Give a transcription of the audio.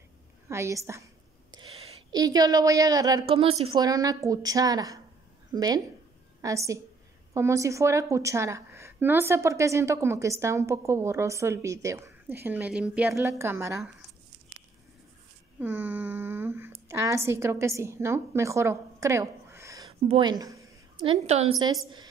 Ahí está. Y yo lo voy a agarrar como si fuera una cuchara. ¿Ven? Así, como si fuera cuchara. No sé por qué siento como que está un poco borroso el video. Déjenme limpiar la cámara. Ah, sí, creo que sí, ¿no? Mejoró, creo. Bueno, entonces